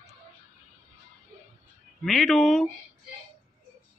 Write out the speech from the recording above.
મીઠું.